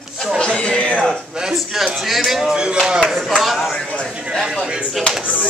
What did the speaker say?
Yeah. Let's get Jamie to spot. That fucking sucks.